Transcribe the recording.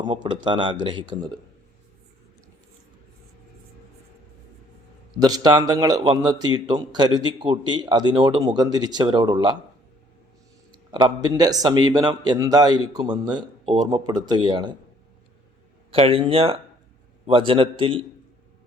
ഓർമ്മപ്പെടുത്താൻ ആഗ്രഹിക്കുന്നത്. ദൃഷ്ടാന്തങ്ങൾ വന്നെത്തിയിട്ടും കരുതിക്കൂട്ടി അതിനോട് മുഖം തിരിച്ചവരോടുള്ള റബ്ബിന്റെ സമീപനം എന്തായിരിക്കുമെന്ന് ഓർമ്മപ്പെടുത്തുകയാണ്. കഴിഞ്ഞ വചനത്തിൽ.